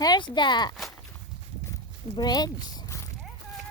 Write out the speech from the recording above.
Here's the bridge.